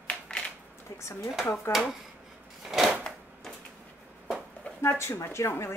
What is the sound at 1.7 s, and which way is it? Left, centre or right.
Speech, left.